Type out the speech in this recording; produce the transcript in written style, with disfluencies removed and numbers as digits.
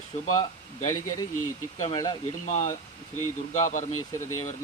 ಶುಭ ಗಳಿಗೆಡೆ ಈ ಚಿಕ್ಕಮೇಳ ಇಡ್ಮ ಶ್ರೀ ದುರ್ಗಾ ಪರಮೇಶ್ವರ ದೇವರನ್ನ.